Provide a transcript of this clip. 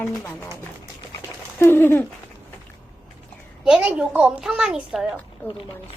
많이 많아요. 얘는 요거 엄청 많이 써요. 너도 많이.